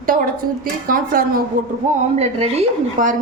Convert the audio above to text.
முட்டை உடச்சி ஊற்றி கார்ன்ஃப்ளவர் மாவு போட்டிருக்கோம். Omelette ready. இங்கே பாருங்க.